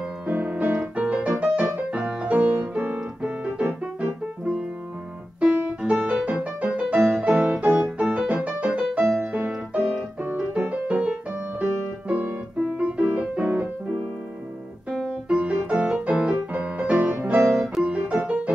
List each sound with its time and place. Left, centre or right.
0.3 s music: right
10.4 s music: right
12.1 s piano: right
15.0 s music: centre